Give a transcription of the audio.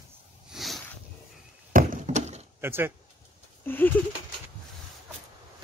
That's it.